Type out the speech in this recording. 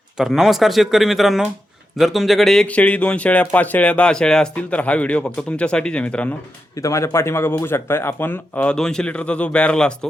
तर नमस्कार शेतकरी मित्रांनो, जर तुमच्याकडे एक शेळी, दोन शेळ्या, पाच शेळ्या, 10 शेळ्या असतील तर हा व्हिडिओ फक्त तुमच्यासाठीच आहे मित्रांनो. इथं माझ्या पाठीमागं बघू शकताय आपण, 200 लिटरचा जो बॅरल असतो.